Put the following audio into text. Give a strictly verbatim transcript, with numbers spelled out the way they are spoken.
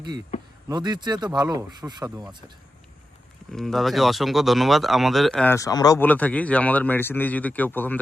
কি নদীর চেয়ে তো ভালো সুস্বাদু মাছের। উম, দাদাকে অসংখ্য ধন্যবাদ। আমাদের আহ, আমরাও বলে থাকি যে আমাদের মেডিসিন দিয়ে যদি কেউ প্রথম।